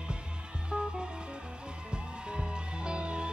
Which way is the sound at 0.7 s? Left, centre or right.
Centre.